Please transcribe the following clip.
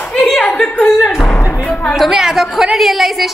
তুমি এতক্ষণে রিয়েলাইজেশন।